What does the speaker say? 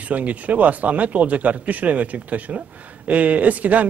Geçiriyor. Bu hasta ameliyat olacak artık. Düşüremiyor çünkü taşını. Eskiden